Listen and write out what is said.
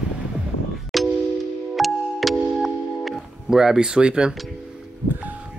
Where I be sleeping.